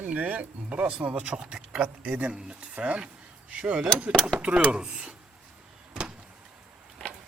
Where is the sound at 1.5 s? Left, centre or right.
Centre.